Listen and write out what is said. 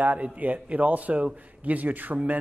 It also gives you a tremendous